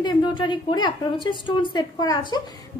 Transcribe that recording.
Embroidery করে আপনার হচ্ছে স্টোন সেট করা আছে।